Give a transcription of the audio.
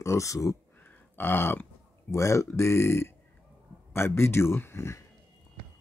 Also, well, my video.